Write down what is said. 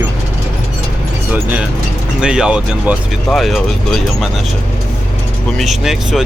Сьогодні не я один вас вітаю, ось є в мене ще помічник сьогодні.